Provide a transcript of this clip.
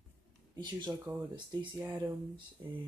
These shoes are called the Stacy Adams, and